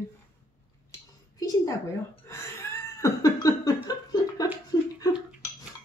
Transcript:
휘신다고요?